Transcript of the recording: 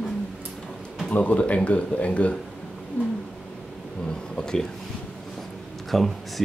Now go to angle, the angle. Okay. Come see.